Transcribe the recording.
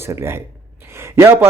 पसरली आहे. या.